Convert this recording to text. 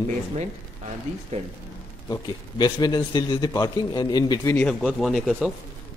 Basement and the stilt. Okay, basement and stilt is the parking, and in between you have got 1 acre of.